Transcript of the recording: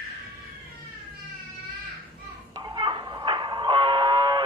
Oh.